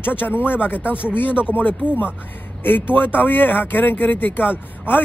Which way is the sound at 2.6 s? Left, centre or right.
Left.